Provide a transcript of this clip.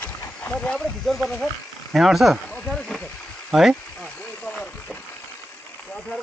यहाँबाट सर है।